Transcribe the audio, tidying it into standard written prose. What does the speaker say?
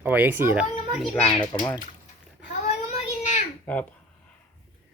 เอาไว้จังซี่ล่ะนี่ล้างแล้วก็มา เขาก็มากินน้ำ ครับ